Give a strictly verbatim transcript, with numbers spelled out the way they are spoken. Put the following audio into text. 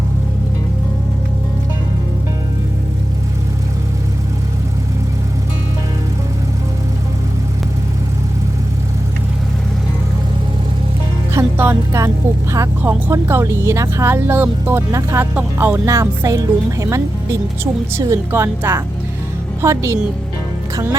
ขั้นตอนการปลูกผักของคนเกาหลีนะคะ เริ่มต้นนะคะ ต้องเอาน้ำใส่หลุมให้มันดินชุ่มชื้นก่อนจ้ะ พอดิน ข้างใน